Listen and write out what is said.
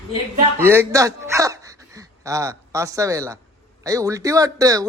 एकदा. हा, पाच सहा वेळेला. आई उलटी वाटत.